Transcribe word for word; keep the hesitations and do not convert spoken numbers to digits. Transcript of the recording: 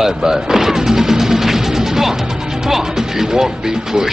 Bye bye. Come on, come on. He won't be pushed.